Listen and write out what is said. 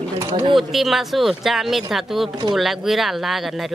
भूती मासु चामी धातु फूला गुइरा लागन।